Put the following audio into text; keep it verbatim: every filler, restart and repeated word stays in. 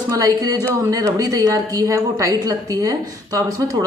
रसमलाई के लिए जो हमने रबड़ी तैयार की है वो टाइट लगती है, तो आप इसमें थोड़ा।